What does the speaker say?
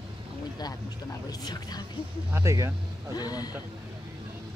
Amúgy lehet mostanában így szokták. Hát igen, azért mondtam.